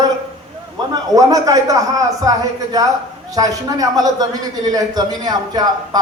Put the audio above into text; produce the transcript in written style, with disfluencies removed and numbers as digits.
तर one one कायदा हा असा आहे की ज्या शासनाने आम्हाला जमिनी दिलेल्या आहेत, जमिनी आमच्या.